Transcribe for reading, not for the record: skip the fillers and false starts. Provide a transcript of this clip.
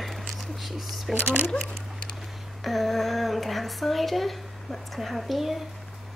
So she's been calmed up. I'm gonna have a cider. Matt's gonna have a beer.